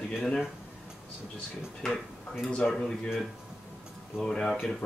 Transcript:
To get in there. So just get a pick, clean those out really good, blow it out, get a